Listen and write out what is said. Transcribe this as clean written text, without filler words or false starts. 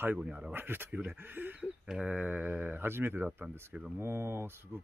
背後に現れるというね、初めてだったんですけども、すごく。